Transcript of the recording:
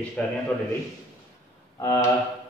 پیش کر رہیا تہاڈے لئی۔